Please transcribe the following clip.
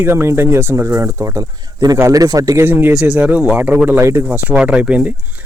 Maintain చేస్తున్నారు చూడండి తోటలు. దీనికి ఆల్రెడీ ఫర్టిగేషన్ చేసేసారు. వాటర్ కూడా లైట్గా ఫస్ట్ వాటర్ అయిపోయింది.